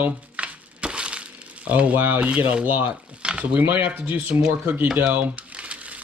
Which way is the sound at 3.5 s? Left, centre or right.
Right.